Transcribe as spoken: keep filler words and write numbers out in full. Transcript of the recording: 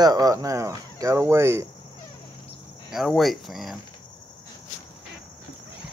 Out right now. Gotta wait. Gotta wait, fam.